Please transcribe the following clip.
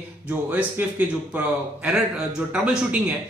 जो OSPF के जो एरर जो ट्रबल शूटिंग है।